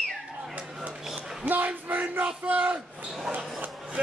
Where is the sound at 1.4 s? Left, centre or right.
Right.